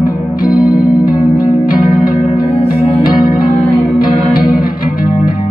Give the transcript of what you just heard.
Losing my mind.